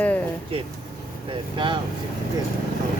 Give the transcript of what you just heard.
6 7 8 9 10 11 12